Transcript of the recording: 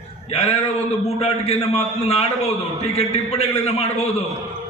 ಯಾರ್ಯಾರೋ ಒಂದು ಬೂಟಾಟಿಕೆಯನ್ನು ಮಾತನ್ನ ಆಡಬಹುದು, ಟೀಕೆ ಟಿಪ್ಪಣಿಗಳನ್ನು ಮಾಡಬಹುದು.